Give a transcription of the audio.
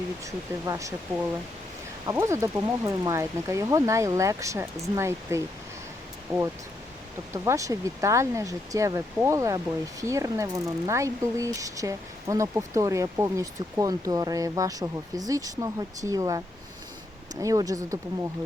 Відчути ваше поле. Або за допомогою маятника. Його найлегше знайти. От. Тобто ваше вітальне життєве поле або ефірне, воно найближче, воно повторює повністю контури вашого фізичного тіла. І отже, за допомогою